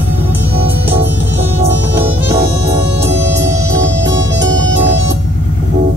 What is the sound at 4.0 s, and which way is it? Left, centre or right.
Music, right.